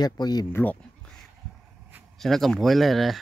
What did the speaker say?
ꯌꯦꯛꯄꯒꯤ ꯕ꯭ꯂꯣꯛ꯫ ꯁꯤꯅ ꯀꯝꯐꯣꯏ ꯂꯩꯔꯦ꯫